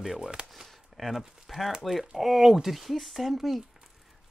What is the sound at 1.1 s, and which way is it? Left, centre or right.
Speech, centre.